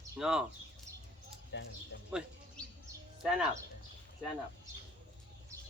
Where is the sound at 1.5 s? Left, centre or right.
Left.